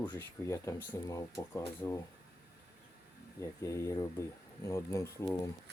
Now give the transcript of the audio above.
Кружечку я там знімав, показував, як я її робив. Ну, одним словом.